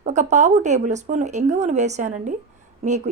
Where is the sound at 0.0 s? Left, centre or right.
Right.